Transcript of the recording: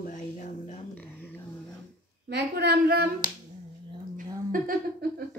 भाई राम राम, भाई राम राम। मैं को राम राम। राम राम।